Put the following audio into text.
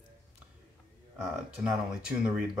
To not only tune the reed,